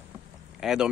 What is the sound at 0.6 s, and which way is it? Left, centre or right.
Speech, centre.